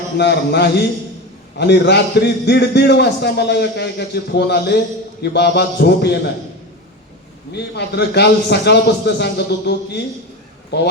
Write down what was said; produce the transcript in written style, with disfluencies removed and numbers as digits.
वाटणार नाही. आणि रात्री 1:30-1:30 वाजता मला एका एकाचे फोन आले की बाबा झोप येणार. मी मात्र काल सकाळपासून सांगत होतो की पवार.